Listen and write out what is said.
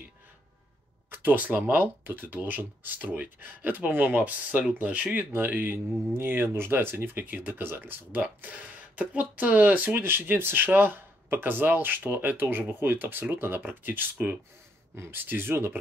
Кто сломал, тот и должен строить. Это, по-моему, абсолютно очевидно и не нуждается ни в каких доказательствах. Да. Так вот, сегодняшний день в США показал, что это уже выходит абсолютно на практическую стезю, на